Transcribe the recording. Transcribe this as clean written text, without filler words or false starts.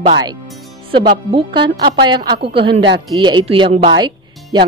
Baik. Sebab bukan apa yang aku kehendaki, yaitu yang baik, yang